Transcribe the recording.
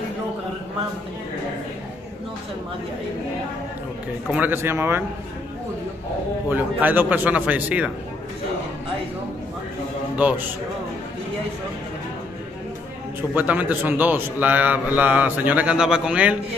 Loca, mate. No sé más de ahí. Okay. ¿Cómo era que se llamaba él? Julio. Julio. Hay dos personas fallecidas. Sí, hay dos más. Dos. Y hay son tres. Supuestamente son dos. La señora que andaba con él.